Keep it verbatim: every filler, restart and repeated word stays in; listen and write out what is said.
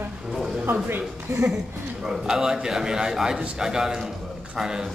How great. I like it. I mean, I, I just I got in kind of.